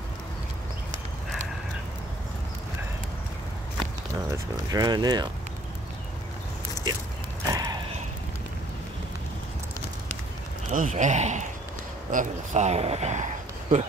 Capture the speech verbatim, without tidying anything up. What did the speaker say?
Oh, it's gonna dry now. Yep. All right. Welcome to fire.